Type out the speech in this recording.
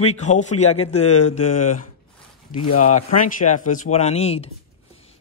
Week, hopefully I get the crankshaft. Is what I need.